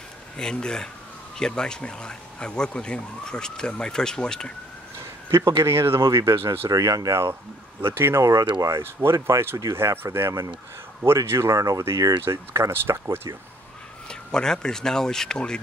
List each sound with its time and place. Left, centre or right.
0.4 s speech: centre
5.3 s speech: right
7.1 s speech: right
7.8 s speech: right
8.2 s speech: right
9.8 s speech: right
14.0 s speech: centre